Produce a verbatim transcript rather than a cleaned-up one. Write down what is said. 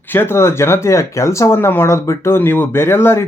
ಕ್ಷೇತ್ರದ ಜನತೆಯ ಕೆಲಸವನ್ನ ಮಾಡೋದು ಬಿಟ್ಟು ನೀವು ಬೇರೆಲ್ಲ ರೀತಿ.